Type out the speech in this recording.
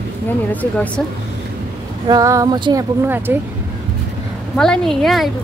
यहाँनिर चाहिँ गर्छ। र म चाहिँ यहाँ पुग्नु आँटेँ। मलाई नि यहाँ।